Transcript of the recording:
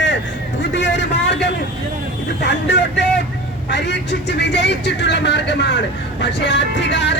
പുതിയൊരു മാർഗം, ഇത് പണ്ട് തൊട്ടേ പരീക്ഷിച്ച് വിജയിച്ചിട്ടുള്ള മാർഗമാണ്. പക്ഷെ അധികാര